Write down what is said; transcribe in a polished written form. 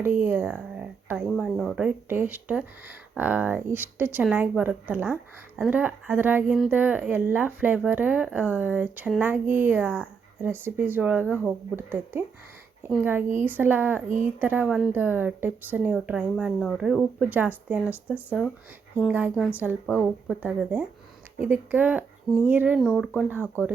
Try ಮಾಡಿ ನೋಡಿರಿ, taste ಇಷ್ಟು ಚೆನ್ನಾಗಿ ಬರುತ್ತಲ್ಲ ಅಂದ್ರೆ ಅದ್ರಾಗಿಂದ ಎಲ್ಲ ಫ್ಲೇವರ್ ಚೆನ್ನಾಗಿ ರೆಸಿಪೀಸ್ ಒಳಗೆ ಹೋಗಿಬಿಡ್ತೈತಿ. ಹೀಗಾಗಿ ಈ ಸಲ ಈ ಥರ ಒಂದು ಟಿಪ್ಸ್ ನೀವು ಟ್ರೈ ಮಾಡಿ ನೋಡಿರಿ. ಉಪ್ಪು ಜಾಸ್ತಿ ಅನ್ನಿಸ್ತು, ಸೊ ಹೀಗಾಗಿ ಒಂದು ಸ್ವಲ್ಪ ಉಪ್ಪು ತೆಗೆದೆ. ಇದಕ್ಕೆ ನೀರು ನೋಡ್ಕೊಂಡು ಹಾಕೋರಿ.